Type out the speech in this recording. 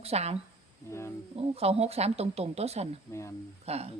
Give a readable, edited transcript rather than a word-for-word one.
63 แม่น โอ้ เข้า 63 ตรงๆ ตัวซั่น แม่น ค่ะ